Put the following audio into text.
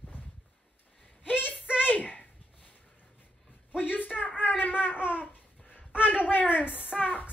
He said, will you start ironing my underwear and socks?